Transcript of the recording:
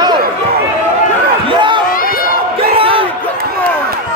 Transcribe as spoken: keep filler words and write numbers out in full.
Yeah! Get out!